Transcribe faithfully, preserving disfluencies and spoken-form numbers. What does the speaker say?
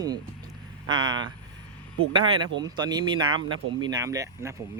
อ่า ปลูกได้นะผมตอนนี้มีน้ำนะผมมีน้ำแล้วนะผม